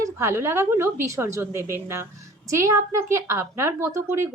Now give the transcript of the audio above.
ভালো লাগাগুলো বিসর্জন দেবেন না। যে আপনাকে আপনার মতো করে।